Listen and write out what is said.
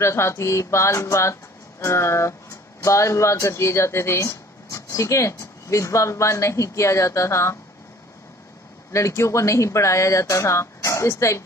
प्रथा थी, बाल विवाह कर दिए जाते थे, ठीक है, विधवा विवाह नहीं किया जाता था, लड़कियों को नहीं पढ़ाया जाता था, इस टाइप।